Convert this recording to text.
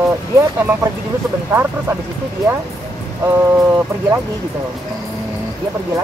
Dia memang pergi dulu sebentar, terus habis itu dia pergi lagi gitu. Dia pergi lagi.